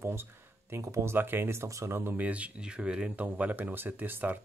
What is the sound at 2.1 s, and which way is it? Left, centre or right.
Speech, right.